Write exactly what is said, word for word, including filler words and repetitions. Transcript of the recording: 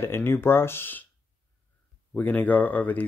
A new brush. We're gonna go over these.